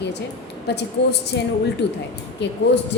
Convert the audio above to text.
છે. પછી કોસ છે એનું ઉલટું થાય કે કોસ.